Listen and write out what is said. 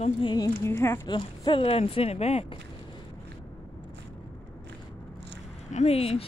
And you have to fill it out and send it back. I mean,